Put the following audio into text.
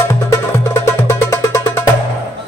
(no speech)